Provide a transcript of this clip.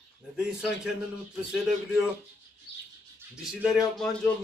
Ne de insan kendini mutlu hissedebiliyor. Bir şeyler yapmanca.